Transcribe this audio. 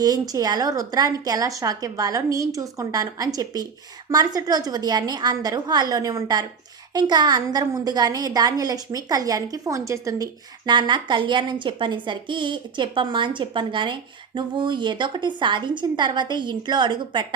ఏం చేయాలో, రుద్రానికి ఎలా షాక్ ఇవ్వాలో నేను చూసుకుంటాను అని చెప్పి మరుసటి రోజు ఉదయాన్నే అందరూ హాల్లోనే ఉంటారు. ఇంకా అందరు ముందుగానే ధాన్యలక్ష్మి కళ్యాణ్కి ఫోన్ చేస్తుంది. నాన్న కళ్యాణ్ అని చెప్పనేసరికి చెప్పమ్మా అని చెప్పనగానే, నువ్వు ఏదో ఒకటి సాధించిన తర్వాతే ఇంట్లో అడుగు పెట్ట.